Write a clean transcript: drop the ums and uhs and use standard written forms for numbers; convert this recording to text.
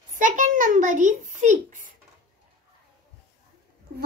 Second number is 6.